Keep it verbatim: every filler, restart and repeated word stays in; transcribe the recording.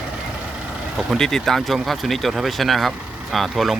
ขอบคุณที่ติดตามชมครับสุนิจโจทเวชนะครับอ่าทัวร์ลง